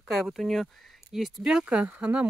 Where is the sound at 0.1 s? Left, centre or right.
Centre.